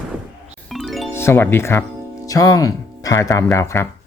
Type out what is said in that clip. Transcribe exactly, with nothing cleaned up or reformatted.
สวัสดีครับ ช่องพายตามดาวครับ